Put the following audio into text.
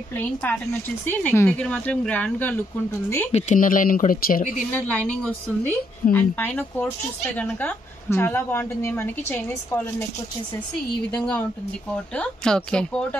Plain pattern వచ్చేసి neck దగ్గర మాత్రం గ్రాండ్ గా లుక్ ఉంటుంది. With inner lining కూడా ఇచ్చారు. With inner lining వస్తుంది. అండ్ పైన కోట్ చూస్తే గనక చాలా బాగుంటుంది. మనకి Chinese collar neck వచ్చేసేసి ఈ విధంగా ఉంటుంది కోట్. కోట్.